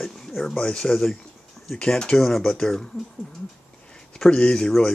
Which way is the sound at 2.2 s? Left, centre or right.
Centre.